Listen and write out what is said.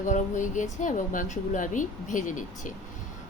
গরম হয়ে গিয়েছে এবং মাংসগুলো আমি ভেজে নিচ্ছি।